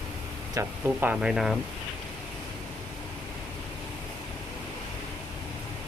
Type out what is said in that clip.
จัดตู้ปลาไม้น้ำ